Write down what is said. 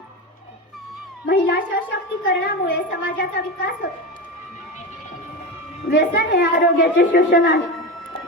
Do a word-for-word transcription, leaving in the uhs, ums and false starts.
महिला सशक्तीकरणामुळे समाजाचा विकास होतो. व्यसन हे आरोग्याचे शोषण आहे.